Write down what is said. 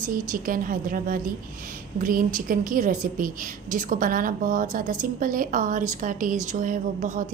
Chicken Hyderabadi green chicken की recipe, जिसको बनाना बहुत ज़्यादा सिंपल है और इसका टेस्ट जो है वो बहुत।